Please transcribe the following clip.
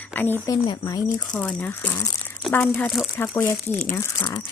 อันนี้เป็นแบบไม้ยูนิคอร์นนะคะ บันทาโกยากินะคะ